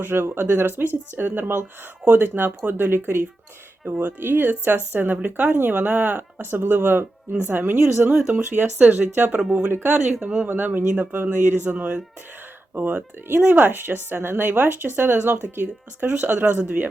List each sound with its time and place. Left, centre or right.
0.0 s speech: right
9.4 s speech: centre
9.8 s speech: right
10.5 s speech: right